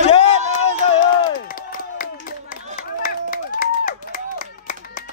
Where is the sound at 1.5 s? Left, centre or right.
Left.